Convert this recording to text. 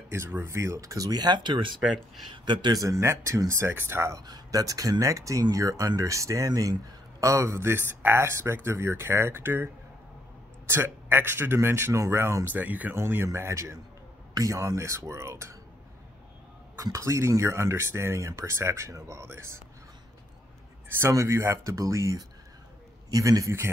Is revealed, because we have to respect that there's a Neptune sextile that's connecting your understanding of this aspect of your character to extra dimensional realms that you can only imagine beyond this world, completing your understanding and perception of all this. Some of you have to believe, even if you can't.